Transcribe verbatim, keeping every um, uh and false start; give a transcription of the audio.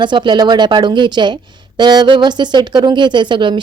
आपल्याला वड्या पाडून घ्यायच्या आहे. तर व्यवस्थित सेट करून घ्यायचं आहे सगळं.